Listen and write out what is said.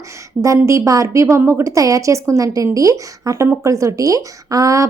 దాన్ని బార్బీ బొమ్మ ఒకటి తయారు చేసుకుందంటండి అట్ట ముక్కలతోటి. ఆ.